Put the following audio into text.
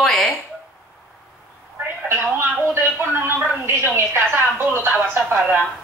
Ya. Lah wong aku telepon nang nomor endi sing gak sambung lu tak WhatsApp barang.